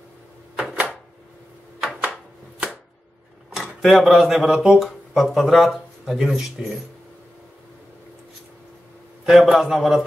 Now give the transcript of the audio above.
Т-образный вороток под квадрат 1,4. Т-образного воротка.